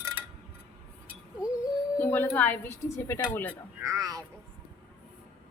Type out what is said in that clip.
তুমি বলে দাও, আয় বৃষ্টি ঝেপেটা বলে দাও।